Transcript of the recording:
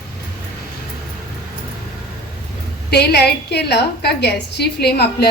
तेल ॲड केलं का गॅसची फ्लेम आपल्याला.